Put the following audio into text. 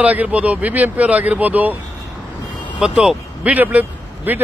ಆಗಿರ್ಬೋದು, ಬಿಬಿಎಂಪಿ ಆಗಿರ್ಬೋದು ಮತ್ತು